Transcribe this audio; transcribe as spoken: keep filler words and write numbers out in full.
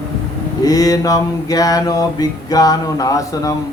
এনম জ্ঞান বিজ্ঞান নাশনম।